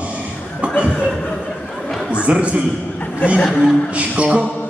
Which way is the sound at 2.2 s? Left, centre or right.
Right.